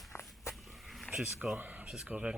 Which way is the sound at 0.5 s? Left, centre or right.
Centre.